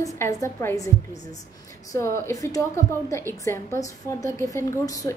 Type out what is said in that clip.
As the price increases. So if we talk about the examples for the Giffen goods, so